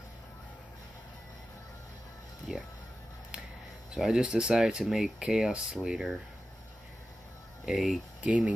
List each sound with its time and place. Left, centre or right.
3.9 s speech: centre
7.6 s speech: centre
8.2 s speech: right